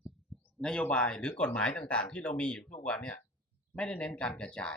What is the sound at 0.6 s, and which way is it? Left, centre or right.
Speech, centre.